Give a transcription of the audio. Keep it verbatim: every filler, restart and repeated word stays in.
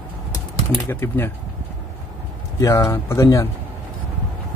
Ang negative niya. Yan, pag ganyan.